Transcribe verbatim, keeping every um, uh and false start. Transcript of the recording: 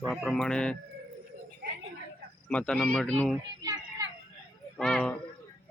તો આ પ્રમાણે માતાના મઢનું અ,